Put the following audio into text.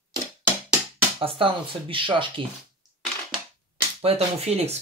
Останутся без шашки. Поэтому Феликс.